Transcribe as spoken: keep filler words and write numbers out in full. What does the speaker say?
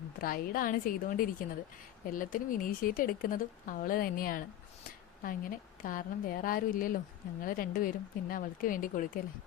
ബ്രൈഡാണ് ചെയ്തുകൊണ്ടിരിക്കുന്നത്. എല്ലാത്തിനും ഇനീഷ്യേറ്റ് എടുക്കുന്നതും അവൾ തന്നെയാണ്. അങ്ങനെ കാരണം വേറെ ആരും ഇല്ലല്ലോ, ഞങ്ങൾ രണ്ടുപേരും പിന്നെ അവൾക്ക് വേണ്ടി കൊടുക്കല്ലേ.